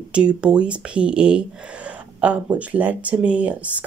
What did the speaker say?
do boys PE, which led to me